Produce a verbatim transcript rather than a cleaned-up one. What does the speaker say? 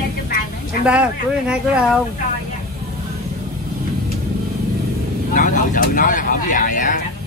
Anh ba, túi anh hai có ra không? Nói thật sự nói là hổm dài á.